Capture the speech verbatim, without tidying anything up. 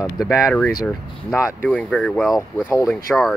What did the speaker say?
The batteries are not doing very well with holding charge.